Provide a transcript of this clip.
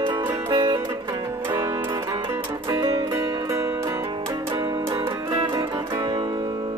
(no speech)